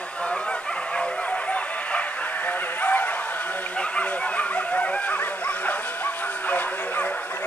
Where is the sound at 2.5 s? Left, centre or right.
Left.